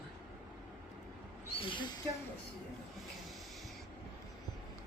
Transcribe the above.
有啲姜就是 OK。